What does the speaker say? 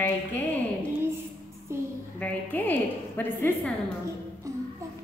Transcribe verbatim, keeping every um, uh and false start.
Very good. U C. Very good. What is this animal?